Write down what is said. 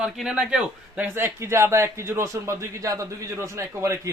আর কিনে না কেউ, দেখা যাচ্ছে 1 কেজি আদা 1 কেজি রসুন বা 2 কেজি আদা 2 কেজি রসুন একেবারে কিনে।